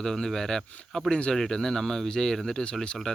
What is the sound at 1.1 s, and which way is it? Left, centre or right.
Speech, left.